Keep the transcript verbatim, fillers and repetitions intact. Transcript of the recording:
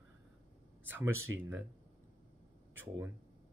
삼을 수 있는 좋은.